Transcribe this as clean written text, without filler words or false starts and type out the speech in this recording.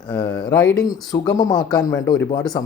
Riding സുഗമമാക്കാൻ വേണ്ട ഒരുപാട്.